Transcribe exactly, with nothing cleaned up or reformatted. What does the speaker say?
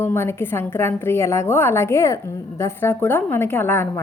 మనకి సంక్రాంతి ఎలాగో అలాగే దసరా కూడా మనకి అలా అనమాట.